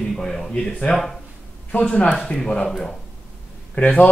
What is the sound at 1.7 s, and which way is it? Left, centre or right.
Speech, left.